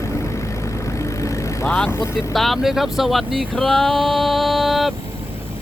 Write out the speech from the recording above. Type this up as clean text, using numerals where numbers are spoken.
ฝากกดติดตามด้วยครับ สวัสดีครับ